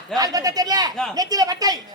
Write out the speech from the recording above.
ஆள் பார்த்தா தெரியல, நெத்தியில பட்டை.